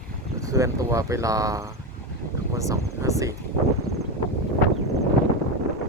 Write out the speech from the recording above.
เคลื่อนตัวไปรอ ขบวน254